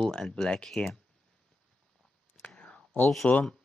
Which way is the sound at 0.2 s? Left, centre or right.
Centre.